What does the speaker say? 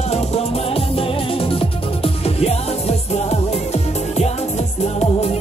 Про мене, як весна, як весна.